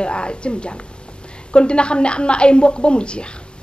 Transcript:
Ah, jëm jàll. Kon dina xam ne am na ay mbokk ba mu jeex.